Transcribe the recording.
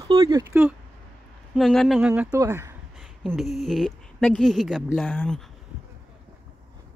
Oh, Diyos ko. Nganga na nganga to ah. Hindi. Naghihigab lang.